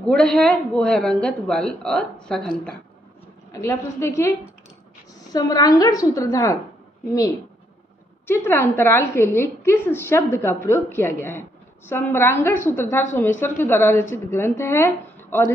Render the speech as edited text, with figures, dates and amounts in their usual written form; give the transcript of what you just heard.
गुण है वो है रंगत, बल और सघनता। अगला प्रश्न देखिए, समरांगण सूत्रधार में चित्र अंतराल के लिए किस शब्द का प्रयोग किया गया है? समरांगण सूत्रधार सोमेश्वर के द्वारा रचित ग्रंथ है और